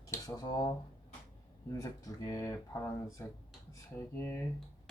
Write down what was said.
이렇게 써서 흰색 2개, 파란색 3개.